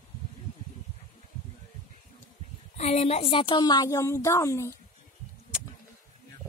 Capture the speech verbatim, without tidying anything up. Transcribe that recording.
Ale ma- za to mają domy.